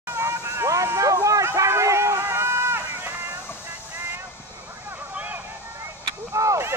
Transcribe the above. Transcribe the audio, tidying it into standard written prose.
Wide, go wide, Tyree. Oh!